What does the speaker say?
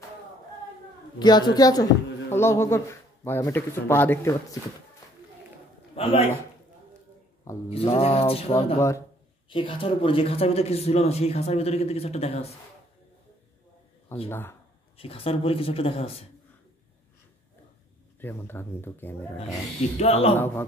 কি আছো, কি আছো? আল্লাহু আকবার। ভাই আমি একটা কিছু পা দেখতে পাচ্ছি। আল্লাহ, আল্লাহু আকবার। সেই খাঁচার উপরে, যে খাঁচার ভিতরে কিছু ছিল না, সেই খাঁচার ভিতরে কিন্তু কিছু একটা দেখা যাচ্ছে। আল্লাহ, সেই খাঁচার উপরে কিছু একটা দেখা যাচ্ছে। কিন্তু ক্যামেরাটা। আল্লাহু।